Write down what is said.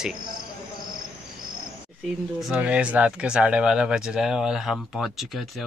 So guys रात के 12:30 बज रहे हैं और हम पहुंच चुके थे।